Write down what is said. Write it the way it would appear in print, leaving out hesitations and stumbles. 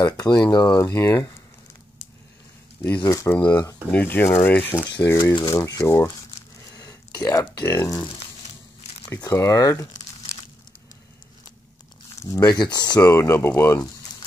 Got a Klingon here. These are from the New Generation series, I'm sure. Captain Picard. Make it so, number one.